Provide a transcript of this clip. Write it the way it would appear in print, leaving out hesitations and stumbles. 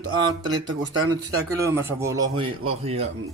Ajattelin, että kun sitä nyt sitä kylmäsavulohia.